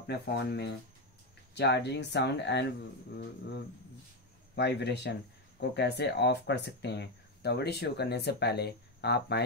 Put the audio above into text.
अपने फ़ोन में charging sound and vibration को कैसे ऑफ कर सकते हैं। तो वीडियो शुरू करने से पहले आप हमारे